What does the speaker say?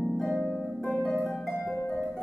(no speech)